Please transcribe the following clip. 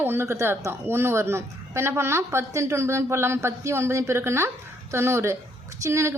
ஒன்றுக்கு தான் அர்த்தம், 1 வரணும். இப்போ என்ன பண்ணலாம்? 10 இன்ட்டு 9 போடலாமா? 10 9 பெருக்குன்னா 90. சின்னனுக்கு.